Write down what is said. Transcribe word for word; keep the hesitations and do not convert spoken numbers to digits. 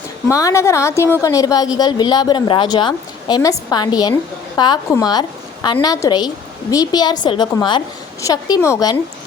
மாநகர் அதிமுக நிர்வாகிகள் வில்லாபுரம் ராஜா, M S Pandian, ப. Kumar, Annadurai, V. P. R. Selvakumar, சக்திமோகன்.